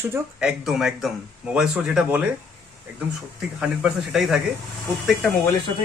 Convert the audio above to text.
সুযোগ। একদম একদম, মোবাইল স্টোর যেটা বলে একদম সত্যি 100% সেটাই থাকে। প্রত্যেকটা মোবাইলের সাথে।